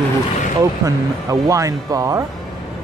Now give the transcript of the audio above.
To open a wine bar.